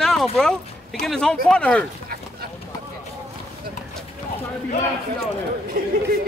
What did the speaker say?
Down, bro. He getting his own partner hurt. Trying to be nasty out here.